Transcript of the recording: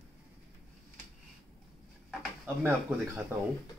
अब मैं आपको दिखाता हूँ।